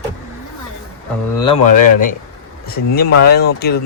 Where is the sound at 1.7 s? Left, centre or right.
Left.